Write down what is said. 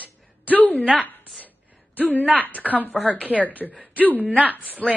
Do not come for her character. Do not slam.